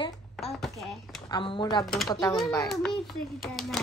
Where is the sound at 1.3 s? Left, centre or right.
Centre.